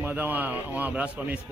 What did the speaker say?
Mandar um abraço para minha esposa.